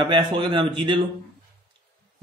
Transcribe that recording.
यहाँ पे एफ हो गया तो यहाँ पे जी ले लो।